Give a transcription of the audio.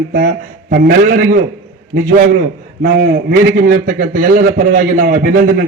ಅಂತ ತಮ್ಮೆಲ್ಲರಿಗೂ ನಿಜವಾಗ್ಲೂ ನಾವು ವೇದಿಕೆ ಮೇಲಿರ್ತಕ್ಕಂಥ ಎಲ್ಲರ ಪರವಾಗಿ ನಾವು ಅಭಿನಂದನೆ.